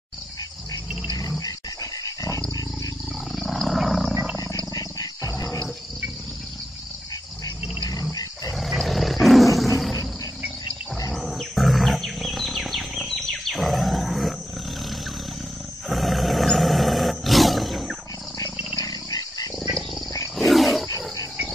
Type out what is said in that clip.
(no speech)